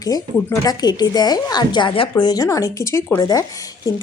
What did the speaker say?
কুটনোটা কেটে দেয় আর যা যা প্রয়োজন অনেক কিছুই করে দেয়, কিন্তু।